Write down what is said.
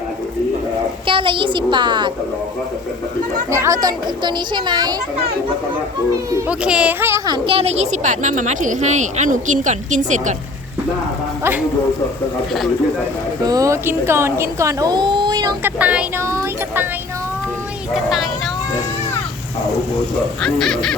แก้วละ20 บาท เนี่ยเอาตัวนี้ใช่ไหม โอเค ให้อาหารแก้วละ20 บาทมาหมามาถือให้อ่ะหนูกินก่อนกินเสร็จก่อน โอ้กินก่อนกินก่อน โอ้ยน้องกระต่ายน้อย กระต่ายน้อย กระต่ายน้อย เอาโบสถที่